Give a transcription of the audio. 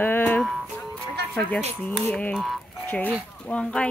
Ho cov txiv tsev ua nqaij.